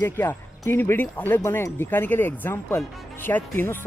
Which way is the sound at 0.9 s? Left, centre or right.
Left.